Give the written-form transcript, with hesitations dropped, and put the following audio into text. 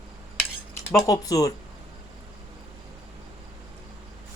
บ่ครบสูตร